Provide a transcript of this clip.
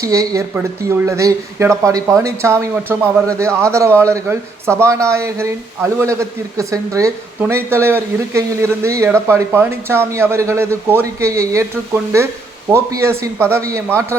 ஏற்படுத்தியுள்ளது. எடப்பாடி பழனிசாமி மற்றும் அவரது ஆதரவாளர்கள் சபாநாயகரின் அலுவலகத்திற்கு சென்று துணைத் தலைவர் இருக்கையில் இருந்து எடப்பாடி பழனிசாமி அவர்களது கோரிக்கையை ஏற்றுக்கொண்டு ஓபிஎஸ்ஸின் பதவியை மாற்ற